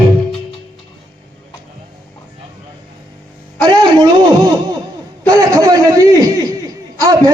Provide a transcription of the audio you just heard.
અરે મુળુ, તને ખબર નથી આ.